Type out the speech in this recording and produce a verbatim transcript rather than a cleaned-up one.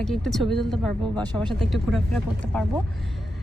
একটু ছবি তুলতে পারবো বা সবার সাথে একটু ঘোরাফেরা করতে পারবো।